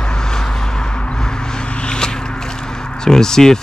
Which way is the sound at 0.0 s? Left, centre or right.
Centre.